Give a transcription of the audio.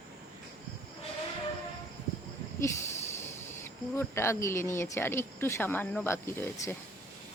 ইস, পুরোটা গিলে নিয়েছে, আর একটু সামান্য বাকি রয়েছে।